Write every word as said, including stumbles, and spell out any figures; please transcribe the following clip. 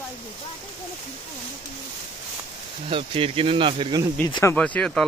फिर्किनु नफिर्किनु बिचमा बस्यो तल।